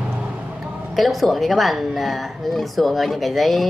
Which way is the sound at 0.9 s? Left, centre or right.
Centre.